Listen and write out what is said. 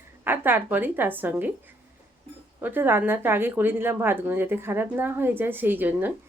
আর তারপরেই তার সঙ্গে ওটা রান্নাটা আগে করে নিলাম, ভাতগুলো যাতে খারাপ না হয়ে যায় সেই জন্য।